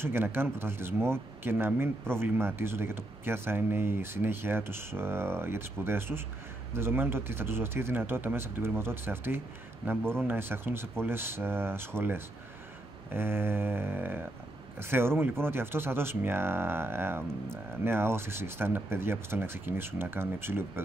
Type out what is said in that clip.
Και να κάνουν πρωταθλητισμό και να μην προβληματίζονται για το ποια θα είναι η συνέχεια τους για τις σπουδές τους, δεδομένου ότι θα τους δοθεί η δυνατότητα μέσα από την πρημοδότηση αυτή να μπορούν να εισαχθούν σε πολλές σχολές. Θεωρούμε λοιπόν ότι αυτό θα δώσει μια νέα όθηση στα παιδιά που θέλουν να ξεκινήσουν να κάνουν υψηλού επίπεδου.